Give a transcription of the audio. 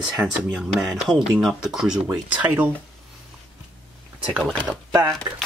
This handsome young man holding up the Cruiserweight title. Take a look at the back.